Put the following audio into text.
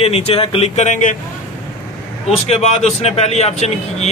नीचे है, क्लिक करेंगे। उसके बाद उसने पहली ऑप्शन।